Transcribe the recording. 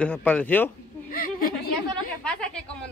Desapareció. Y eso es lo que pasa, que como